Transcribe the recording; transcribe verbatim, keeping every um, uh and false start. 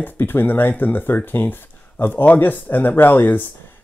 Between the ninth and the thirteenth of August, and that rally is